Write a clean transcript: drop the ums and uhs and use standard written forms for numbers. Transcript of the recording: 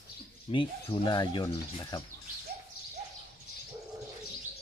มิถุนายนนะครับ